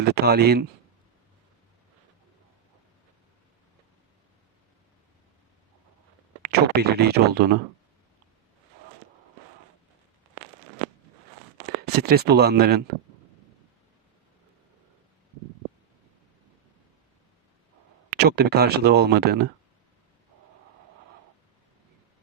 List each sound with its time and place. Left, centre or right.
0.0 s speech: right
6.4 s speech: right
11.9 s speech: right
18.1 s speech: right